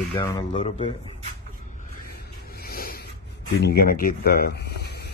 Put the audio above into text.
Down a little bit. Then you're gonna get the